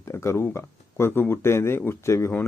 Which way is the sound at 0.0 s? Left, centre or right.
Left.